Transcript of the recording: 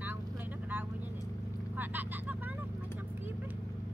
ដៅផ្លេទៅក្តៅវិញនេះគាត់ដាក់ទៅបានមិនចាំគៀបទេ។